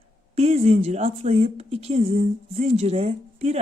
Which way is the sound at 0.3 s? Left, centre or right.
Right.